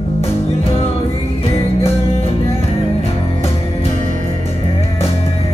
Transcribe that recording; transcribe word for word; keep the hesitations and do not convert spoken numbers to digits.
You know he ain't gonna die.